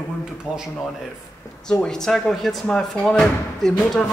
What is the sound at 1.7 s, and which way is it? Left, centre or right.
Speech, centre.